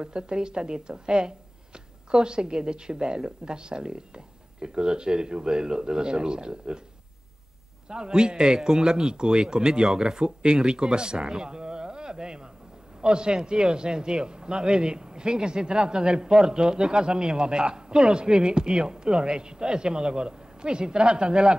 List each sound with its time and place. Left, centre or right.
0.0 s a man's voice: right
7.9 s a man's voice: centre